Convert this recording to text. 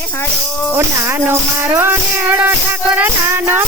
હળો. ઓ નાનો મારો નેહડો ઠાકોર, નાનો.